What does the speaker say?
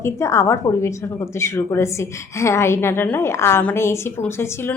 কিন্তু আবার পরিবেশন করতে শুরু করেছি। হ্যাঁ, আর এনারা নয় মানে এসে পৌঁছেছিল।